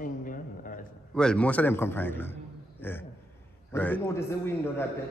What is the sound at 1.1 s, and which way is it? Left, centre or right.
A man's voice, centre.